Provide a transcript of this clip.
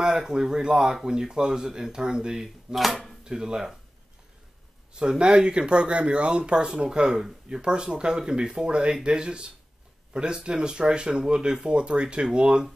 Automatically relock when you close it and turn the knob to the left. So now you can program your own personal code. Your personal code can be 4 to 8 digits. For this demonstration, we'll do 4321.